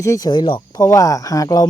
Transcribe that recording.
เฉยๆหรอก เพราะว่าหากเรา